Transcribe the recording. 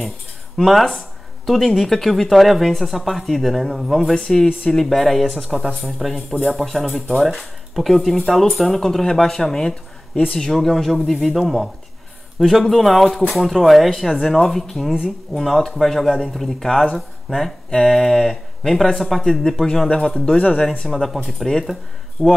Mas tudo indica que o Vitória vence essa partida, né? Vamos ver se libera aí essas cotações pra gente poder apostar no Vitória, porque o time está lutando contra o rebaixamento e esse jogo é um jogo de vida ou morte. No jogo do Náutico contra o Oeste, às 19h15, o Náutico vai jogar dentro de casa, né? Vem para essa partida depois de uma derrota de 2-0 em cima da Ponte Preta. O